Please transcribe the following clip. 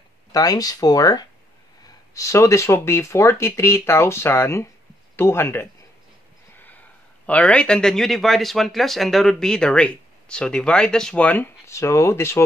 times 4. So this will be 43,200. Alright, and then you divide this one, class, and that would be the rate. So divide this one. So this will